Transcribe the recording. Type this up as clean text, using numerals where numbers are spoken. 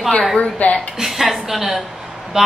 Get rude back. That's gonna.